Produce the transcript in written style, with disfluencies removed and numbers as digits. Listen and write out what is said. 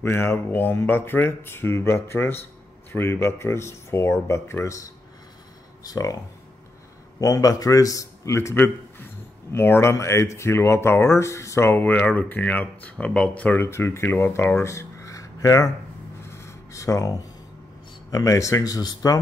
We have one battery, two batteries, three batteries, four batteries. So one battery is a little bit more than 8 kilowatt hours. So we are looking at about 32 kilowatt hours here. So amazing system.